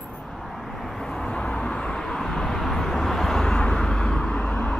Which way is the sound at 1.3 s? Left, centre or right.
Centre.